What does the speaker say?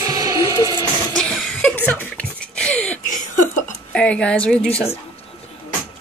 Alright, guys, we're gonna do something.